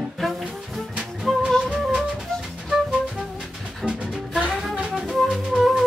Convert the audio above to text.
(no speech)